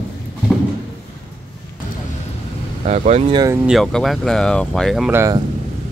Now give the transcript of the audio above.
Có nhiều các bác là hỏi em là.